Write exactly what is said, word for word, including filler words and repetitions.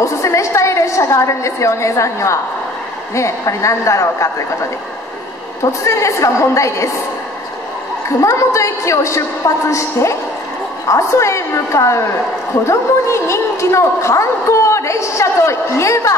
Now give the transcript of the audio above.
おすすめしたい列車があるんですよ、お姉さんには。ね、これ何だろうかということで、突然ですが問題です。熊本駅を出発して阿蘇へ向かう子供に人気の観光列車といえば。